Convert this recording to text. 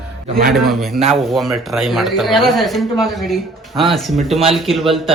ಮಾಡಿ ಮಮ್ಮಿ, ನಾವು ಒಮ್ಮೆ ಟ್ರೈ ಮಾಡ್ತೇವೆ. ಎಲ್ಲ ಸಿಮೆಂಟ್ ಮಾತ್ರ ರೆಡಿ. ಹಾ, ಸಿಮೆಂಟ್ ಮಾಲಿಕ್ ಇಲ್ಲಿ ಬಲ್ತ.